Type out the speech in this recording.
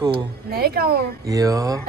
Ne, kámo. Jo.